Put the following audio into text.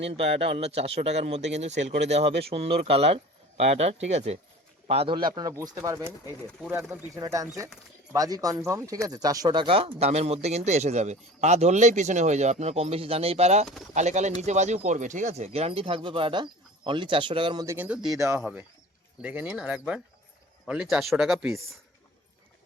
নিন পায়রাটা অন্য 400 টাকার মধ্যে কিন্তু সেল করে দেওয়া হবে। সুন্দর কালার পায়রাটার, ঠিক আছে। পা ধরলে আপনারা বুঝতে পারবেন, এই যে পুরো একদম পিছনে টানছে, বাজি কনফার্ম, ঠিক আছে। 400 টাকা দামের মধ্যে কিন্তু এসে যাবে, পা ধরলেই পিছনে হয়ে যাবে। আপনারা কম বেশি জানেন এই পায়রা কালে কালে নিচে বাজিও করবে, ঠিক আছে। গ্যারান্টি থাকবে পায়রাটা, অনলি 400 টাকার মধ্যে কিন্তু দিয়ে দেওয়া হবে। দেখে নিন আর একবার, অনলি 400 টাকা পিস।